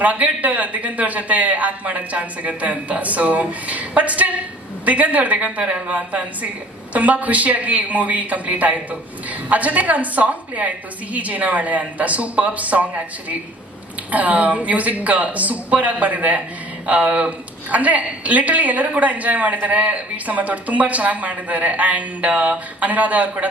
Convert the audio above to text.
ರಗಡ್ ದಿಗಂತ್ ಅವ್ರ ಜೊತೆ ಆಕ್ಟ್ ಮಾಡಕ್ ಚಾನ್ಸ್ ಸಿಗುತ್ತೆ ಅಂತ. So but still Diganth ಅವ್ರು ದಿಗಂತ್ ಅವ್ರೆ ಅಲ್ವಾ ಅಂತ ಅನ್ಸಿ ತುಂಬಾ ಖುಷಿಯಾಗಿ ಮೂವಿ ಕಂಪ್ಲೀಟ್ ಆಯ್ತು. ಅದ್ರ ಜೊತೆಗೆ ಒಂದು ಸಾಂಗ್ ಪ್ಲೇ ಆಯ್ತು, ಸಿಹಿ ಜೇನಮಳೆ ಅಂತ. Super song actually. Music super ಆಗಿ ಬಂದಿದೆ. ಅಂದ್ರೆ ಲಿಟರಲಿ ಎಲ್ಲರೂ ಕೂಡ ಎಂಜಾಯ್ ಮಾಡಿದ್ದಾರೆ. ವೀರ್ ಸಮರ್ಥ್ ಅವ್ರು ತುಂಬಾ ಚೆನ್ನಾಗಿ ಮಾಡಿದ್ದಾರೆ ಅಂಡ್ ಅನುರಾಧ ಅವ್ರು ಕೂಡ.